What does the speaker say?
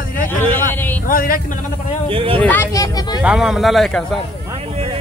Roja directa y me la manda para allá. Sí. Vamos a mandarla a descansar.